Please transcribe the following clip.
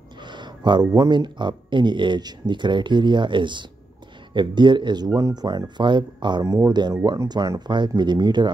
For women of any age, the criteria is if there is 1.5 or more than 1.5 mm.